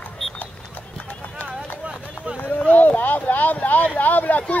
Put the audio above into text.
Habla, habla, habla, habla, habla. Tú.